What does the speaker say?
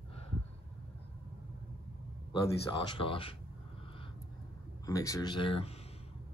Love these Oshkosh mixers there.